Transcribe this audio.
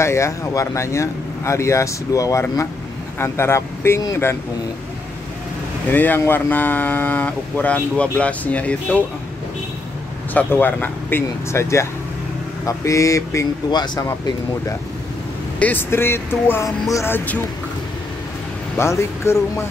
Ya warnanya alias dua warna antara pink dan ungu. Ini yang warna ukuran 12-nya itu satu warna pink saja, tapi pink tua sama pink muda. Istri tua merajuk balik ke rumah.